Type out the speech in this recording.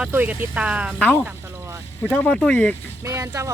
ตุ้ยก็ติดตาม เอ้า ติดตามตลอด ผู้เจ้าบ่ตุ้ยอีก แม่นเจ้า